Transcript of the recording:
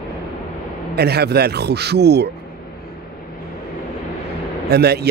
And have that khushu' and that